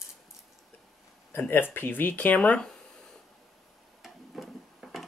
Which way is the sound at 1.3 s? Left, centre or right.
Left.